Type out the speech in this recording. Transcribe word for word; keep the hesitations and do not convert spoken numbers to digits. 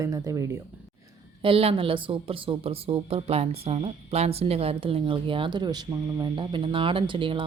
ഇന്നത്തെ വീഡിയോ. എല്ലാം നല്ല super super super plants ആണ്. പ്ലാന്റ്സിന്റെ കാര്യത്തിൽ നിങ്ങൾക്ക് യാതൊരു വിഷമങ്ങളും വേണ്ട. പിന്നെ നാടൻ ചെടികൾ.